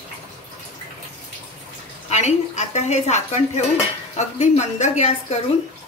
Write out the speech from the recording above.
आणि आता हे झाकण ठेवून अगदी मंद गॅस करून.